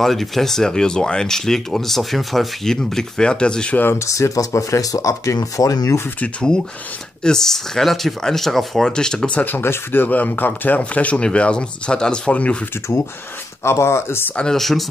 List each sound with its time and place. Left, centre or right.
0.0 s speech: centre
3.9 s speech: left
7.2 s speech: centre
9.4 s speech: left
13.7 s speech: left
14.3 s speech: centre
14.6 s speech: centre